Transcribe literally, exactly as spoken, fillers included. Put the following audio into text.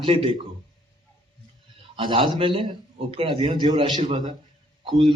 ಮಾಡಲೇಬೇಕು. ಅದಾದ್ಮೇಲೆ ಒಪ್ಕೊಂಡು ಅದೇನೋ ದೇವರ ಆಶೀರ್ವಾದ, ಕೂದಲು.